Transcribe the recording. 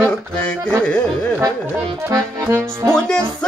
Spune.